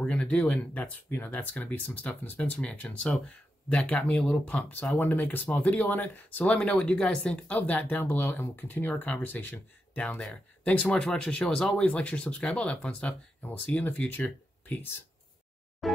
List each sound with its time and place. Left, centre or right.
0.1 s speech: left
4.6 s speech: left
6.5 s speech: left
7.5 s speech: left
9.9 s speech: left
15.8 s a sound: centre